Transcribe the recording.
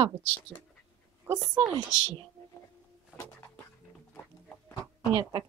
Лавочки. Кусачие. Нет, так.